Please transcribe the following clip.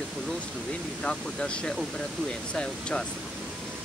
Kolo v Sloveniji tako, da še obratujem, vsaj občasno.